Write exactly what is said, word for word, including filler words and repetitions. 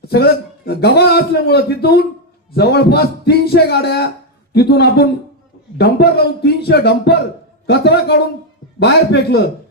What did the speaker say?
सगळं गबाळ असल्यामुळं तिथून जवळपास तीनशे गाड्या तिथून आपण डंपर लावून तीनशे डंपर कचरा काढून बाहेर फेकलं.